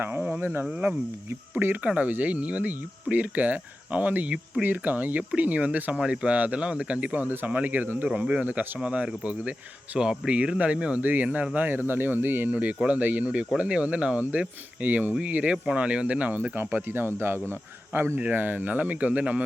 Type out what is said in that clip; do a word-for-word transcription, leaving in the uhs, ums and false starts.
அவன் வந்து நல்லா இப்படி இருக்கான்டா விஜய், நீ வந்து இப்படி இருக்க, அவன் வந்து இப்படி இருக்கான், எப்படி நீ வந்து சமாளிப்ப? அதெல்லாம் வந்து கண்டிப்பாக வந்து சமாளிக்கிறது வந்து ரொம்பவே வந்து கஷ்டமாக தான் இருக்க போகுது. ஸோ அப்படி இருந்தாலுமே வந்து என்ன தான் இருந்தாலுமே வந்து என்னுடைய குழந்தை என்னுடைய குழந்தைய வந்து நான் வந்து என் உயிரே போனாலே வந்து நான் வந்து காப்பாற்றி தான் வந்து ஆகணும் அப்படின்ற நிலைமைக்கு வந்து நம்ம.